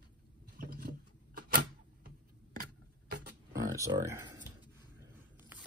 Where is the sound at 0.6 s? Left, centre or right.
Right.